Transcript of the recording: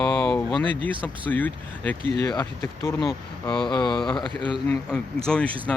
Вони дійсно псують архітектурну зовнішність.